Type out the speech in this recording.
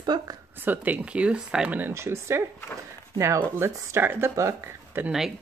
Book. So thank you, Simon & Schuster. Now let's start the book, The Night.